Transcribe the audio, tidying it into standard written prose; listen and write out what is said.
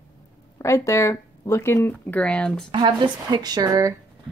Right there, looking grand. I have this picture.